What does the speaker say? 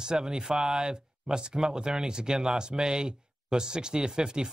75. Must have come up with earnings again last May. Goes 60 to 55.